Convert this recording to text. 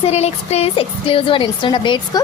Serial express exclusive and instant அப்டேட்ஸ்க்கு.